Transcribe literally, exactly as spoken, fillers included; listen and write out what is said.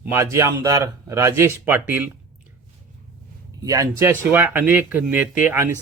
माजी आमदार राजेश पाटील यांच्याशिवाय अनेक नेते आणि.